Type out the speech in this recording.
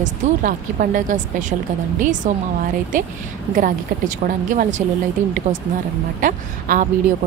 చేస్తూ రాఖీ పండుగ స్పెషల్ కదండి. సో మా వారైతే ఇంకా రాఖీ కట్టించుకోవడానికి వాళ్ళ చెల్లెళ్ళు అయితే ఇంటికి వస్తున్నారనమాట. ఆ వీడియో కూడా.